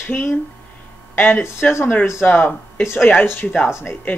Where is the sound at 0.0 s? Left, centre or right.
Left.